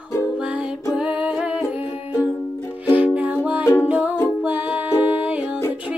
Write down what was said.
Whole wide world. Now I know why all the trees.